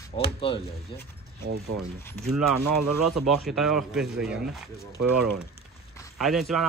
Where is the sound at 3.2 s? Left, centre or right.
Centre.